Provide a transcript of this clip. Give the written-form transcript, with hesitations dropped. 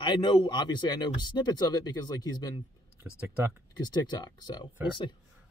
Obviously I know snippets of it because like he's been... Because TikTok? Because TikTok. So Fair. We'll see.